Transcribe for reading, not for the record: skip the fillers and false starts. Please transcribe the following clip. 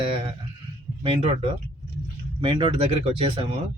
Main road దగ్గరికి వచ్చేసాము.